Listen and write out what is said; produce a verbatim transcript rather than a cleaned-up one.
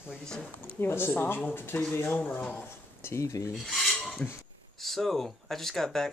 What'd you say? I You want this off? said, did you want the T V on or off? T V. So, I just got back.